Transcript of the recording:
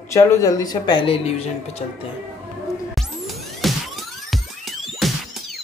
चलो जल्दी से पहले इल्यूजन पे चलते हैं।